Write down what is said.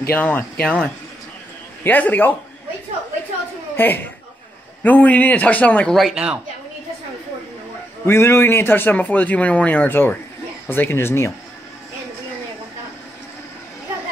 Get online. Get online. You guys gotta go. Wait till 2 more. Hey. No, we need a touchdown like right now. Yeah, we need a touchdown before 2-minute warning. We literally need a touchdown before the 2-minute warning or it's over. Yeah. Because they can just kneel. And we only have one down.